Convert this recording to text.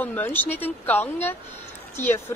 Mensch nicht entgangen. Die